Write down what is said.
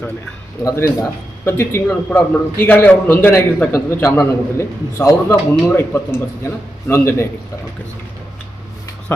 ಅದರಿಂದ ಪ್ರತಿ ತಿಂಗಳು ಕೂಡ ಅವ್ರು ಮಾಡಬೇಕು. ಈಗಾಗಲೇ ಅವರು ನೋಂದಣಿ ಆಗಿರ್ತಕ್ಕಂಥದ್ದು ಚಾಮರಾಜನಗರದಲ್ಲಿ 1329 ಜನ ನೋಂದಣಿ ಆಗಿರ್ತಾರೆ.